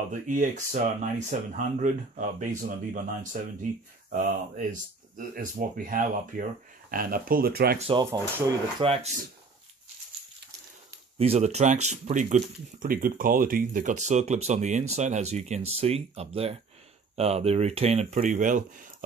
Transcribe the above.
The EX9700 based on a Leeba 970 is what we have up here. And I pull the tracks off. I'll show you the tracks. These are the tracks, pretty good quality. They got circlips on the inside, as you can see up there. They retain it pretty well.